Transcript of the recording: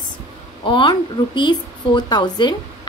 On rupees 4,000.